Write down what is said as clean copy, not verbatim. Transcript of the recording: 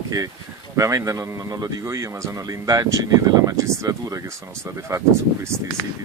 Che ovviamente non lo dico io, ma sono le indagini della magistratura che sono state fatte su questi siti.